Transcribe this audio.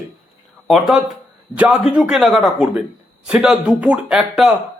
অর্থাৎ যা কিছু কেনাকাটা করবেন সেটা দুপুর 1টা।